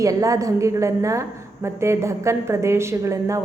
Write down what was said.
ಎಲ್ಲ ದಂಗೆಗಳನ್ನು ಮತ್ತು ದಕ್ಕನ್ ಪ್ರದೇಶಗಳನ್ನು.